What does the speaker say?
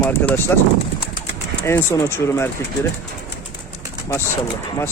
Arkadaşlar. En son açıyorum erkekleri. Maşallah.